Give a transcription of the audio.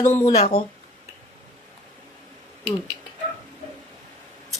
Tanong muna ako.